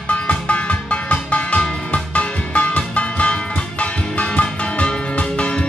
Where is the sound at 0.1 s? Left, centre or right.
Left.